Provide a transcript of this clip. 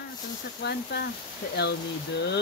Itong sa kwan pa, sa El Nido.